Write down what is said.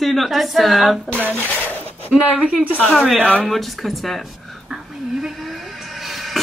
Do not disturb. No, we can just carry it on. We'll just cut it. Oh, my earring hurt.